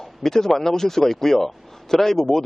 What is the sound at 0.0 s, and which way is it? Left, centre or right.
Speech, centre.